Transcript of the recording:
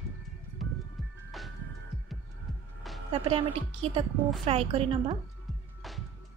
ତାପରେ ଆମେ ଟିକିଏ ତାକୁ ଫ୍ରାଏ କରି ନେବା।